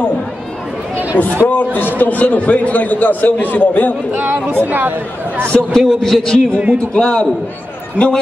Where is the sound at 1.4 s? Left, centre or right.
Left.